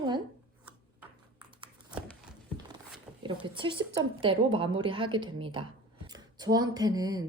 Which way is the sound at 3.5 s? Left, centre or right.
Right.